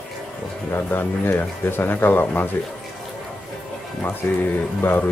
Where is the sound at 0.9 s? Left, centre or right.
Left.